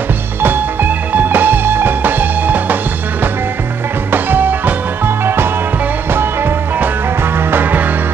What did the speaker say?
(no speech)